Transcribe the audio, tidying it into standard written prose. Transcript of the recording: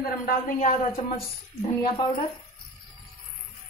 अंदर हम डाल देंगे आधा चम्मच धनिया पाउडर।